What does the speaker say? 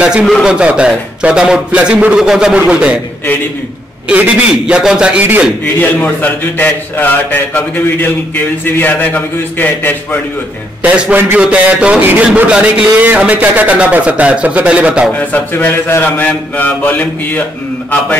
Flashing mode कौन सा होता है? चौथा mode, flashing mode को कौन सा मोड बोलते हैं? एडीबी। एडीबी या कौन सा? EDL. EDL mode sir, जो टेस्ट कभी कभी ईडीएल केबल से भी आता है, कभी कभी उसके टेस्ट पॉइंट भी होते हैं। टेस्ट पॉइंट भी होते हैं। तो ईडीएल मोड लाने के लिए हमें क्या क्या करना पड़ सकता है, सबसे पहले बताओ। सबसे पहले सर हमें वॉल्यूम की अप।